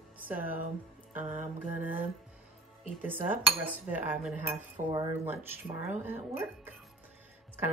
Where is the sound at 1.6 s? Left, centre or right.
Centre.